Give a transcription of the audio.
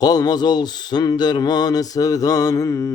Kalmaz olsun dermanı sevdanın.